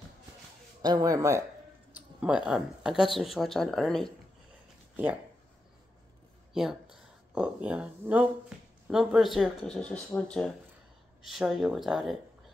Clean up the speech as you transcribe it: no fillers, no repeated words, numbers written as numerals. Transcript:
I'm wearing my I got some shorts on underneath. Yeah. Yeah. Oh, yeah. No, no brassiere, because I just want to show you without it.